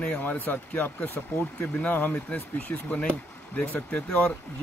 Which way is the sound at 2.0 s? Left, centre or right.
Left.